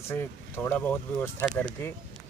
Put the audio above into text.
से थोड़ा बहुत व्यवस्था करके।